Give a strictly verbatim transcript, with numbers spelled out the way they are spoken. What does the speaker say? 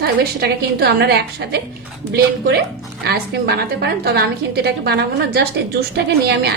থাকবে, সেটাকে কিন্তু আপনারা একসাথে ব্লেন্ড করে আইসক্রিম বানাতে পারেন। তবে আমি কিন্তু এটাকে বানাবো না, জাস্ট এই জুসটাকে নিয়ে আমি।